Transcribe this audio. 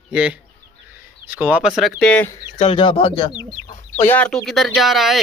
ये इसको वापस रखते हैं। चल जा, भाग जा। ओ यार तू किधर जा रहा है?